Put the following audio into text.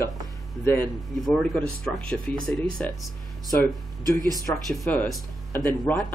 Then you've already got a structure for your CD sets. So do your structure first, and then right.